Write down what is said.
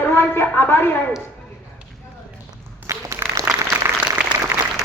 सर्वांचे आभारी आहे.